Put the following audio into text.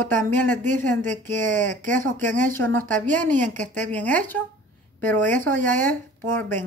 También les dicen de que eso que han hecho no está bien y en que esté bien hecho, pero eso ya es por venganza.